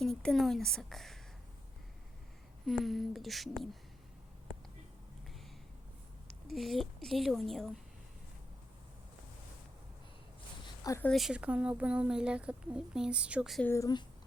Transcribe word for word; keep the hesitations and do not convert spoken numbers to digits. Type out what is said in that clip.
Etkinlikte ne oynasak? Hmm, bir düşüneyim. Lili, Lili oynayalım. Arkadaşlar, kanala abone olmayı, like atmayı unutmayın. Sizi çok seviyorum.